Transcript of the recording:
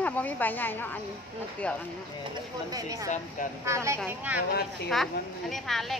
ค่ะบ่มีใบใหญ่เนาะอันนี้มันเปลือกอันนี้ มันสีซ้ำกัน ทาแรกงาม เพราะว่าติวมัน อันนี้ทาแรก